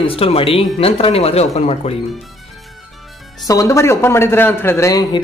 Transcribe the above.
Install ಮಾಡಿ ನಂತರ ನೀವಾದ್ರೆ open ಮಾಡ್ಕೊಳ್ಳಿ. ಸೊ ಒಂದು ಬಾರಿ ಓಪನ್ ಮಾಡಿದ್ರೆ ಅಂತ ಹೇಳಿದ್ರೆ ಈ